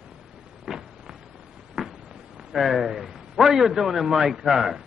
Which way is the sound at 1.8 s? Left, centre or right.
Right.